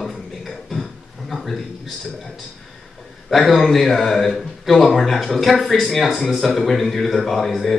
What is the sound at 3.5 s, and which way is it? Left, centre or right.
Speech, centre.